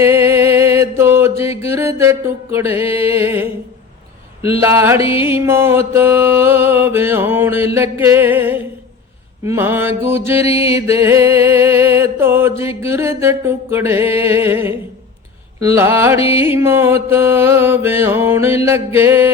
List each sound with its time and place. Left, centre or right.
0.0 s mantra: centre
1.6 s music: centre
4.6 s music: centre
4.9 s music: left
5.2 s music: centre